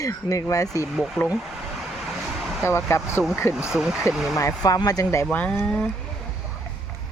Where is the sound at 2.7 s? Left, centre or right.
Left.